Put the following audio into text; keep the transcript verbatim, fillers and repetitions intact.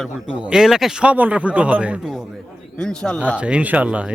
Two. এই এলাকায় সব ওয়ান্ডারফুল টু হবে। টু হবে ইনশাল্লাহ। আচ্ছা, ইনশাআল্লাহ।